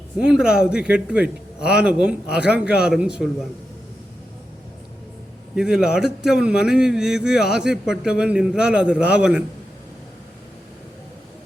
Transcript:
மூன்றாவது ஹெட்வைட், ஆணவம், அகங்காரம்னு சொல்வாங்க. இதில் அடுத்தவன் மனைவி மீது ஆசைப்பட்டவன் என்றால் அது ராவணன்.